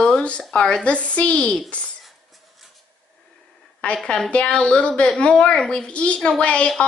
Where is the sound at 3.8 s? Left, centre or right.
Centre.